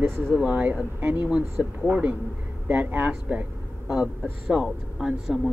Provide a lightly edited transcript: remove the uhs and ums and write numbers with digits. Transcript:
This is a lie of anyone supporting that aspect of assault on someone.